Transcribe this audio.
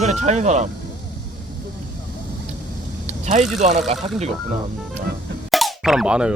전에 차인 사람. 차이지도 않았고, 아, 사귄 적이 없구나. 사람 많아요.